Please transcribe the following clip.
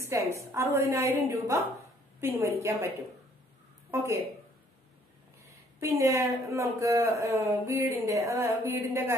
Times 60,000 രൂപ പിൻവലിക്കാൻ പറ്റും. ഓക്കെ, പിന്നെ നമുക്ക് വീടിന്റെ.